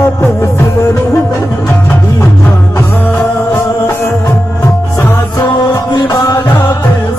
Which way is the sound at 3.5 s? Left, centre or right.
Left.